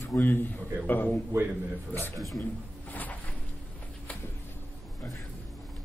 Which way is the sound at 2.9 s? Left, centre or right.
Left.